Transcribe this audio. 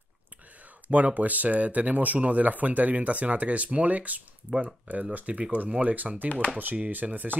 Bueno, pues tenemos uno de la fuente de alimentación A3 Molex. Bueno, los típicos Molex antiguos por si se necesita.